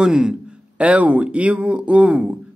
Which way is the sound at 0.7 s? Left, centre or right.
Right.